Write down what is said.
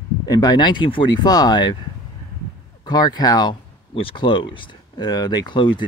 And by 1945, Carcow was closed. They closed it